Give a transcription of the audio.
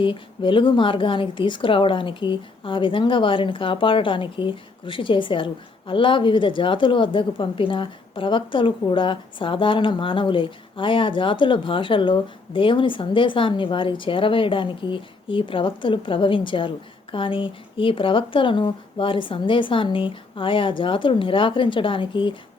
వెలుగు మార్గానికి తీసుకురావడానికి, ఆ విధంగా వారిని కాపాడటానికి కృషి చేశారు. అల్లాహ్ వివిధ జాతుల వద్దకు పంపిన ప్రవక్తలు కూడా సాధారణ మానవులే. ఆయా జాతుల భాషల్లో దేవుని సందేశాన్ని వారికి చేరవేయడానికి ఈ ప్రవక్తలు ప్రభవించారు. కానీ ఈ ప్రవక్తలను, వారి సందేశాన్ని ఆయా జాతులు నిరాకరించడానికి.